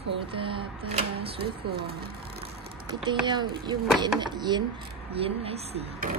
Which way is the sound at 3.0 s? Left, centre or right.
Centre.